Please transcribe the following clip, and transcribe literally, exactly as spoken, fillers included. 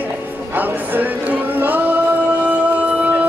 עם סגולה.